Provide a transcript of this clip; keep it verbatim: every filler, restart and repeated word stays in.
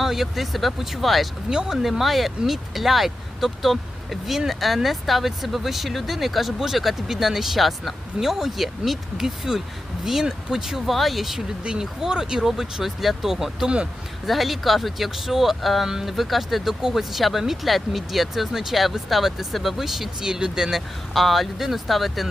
Як ти себе почуваєш. В нього немає Mitleid, тобто він е, не ставить себе вище людини і каже: "Боже, яка ти бідна, нещасна". В нього є Mitgefühl. Він почуває, що людині хворо, і робить щось для того. Тому взагалі кажуть, якщо ем, ви кажете до когось "Ich habe Mitleid mit dir", це означає, ви ставите себе вище цієї людини, а людину ставите.